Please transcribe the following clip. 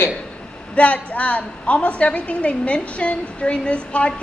That almost everything they mentioned during this podcast.